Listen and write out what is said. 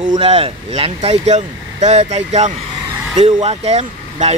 Phù nề, lạnh tay chân, tê tay chân, tiêu hóa kém, đầy.